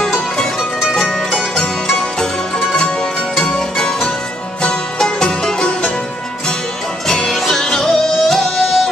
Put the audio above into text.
There's an old